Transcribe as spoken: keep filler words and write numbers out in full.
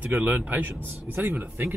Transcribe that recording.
To go learn patience. Is that even a thing?